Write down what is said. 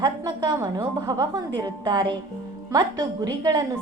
ಸ್ಪರ್ಧಾತ್ಮಕ ಮನೋಭಾವ ಹೊಂದಿರುತ್ತಾರೆ ಮತ್ತು ಗುರಿಗಳನ್ನು.